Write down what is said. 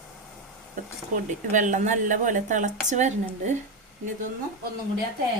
പൊടി വെള്ളം നല്ല പോലെ തിളച്ച് വരുന്നുണ്ട്. ഇനി ഇതൊന്ന് ഒന്നും കൂടി ആ തേങ്ങ.